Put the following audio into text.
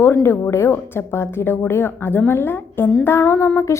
ചോറിന്റെ കൂടെയോ ചപ്പാത്തിയുടെ കൂടെയോ അതുമല്ല എന്താണോ നമുക്ക്.